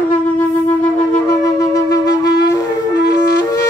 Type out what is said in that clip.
(no speech)